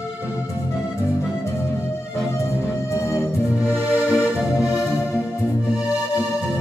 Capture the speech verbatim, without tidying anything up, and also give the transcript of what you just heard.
(no speech)